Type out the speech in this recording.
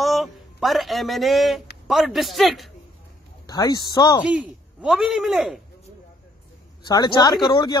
पर MNA पर district. 250? जी, वो भी नहीं मिले। 4.5 करोड़ की।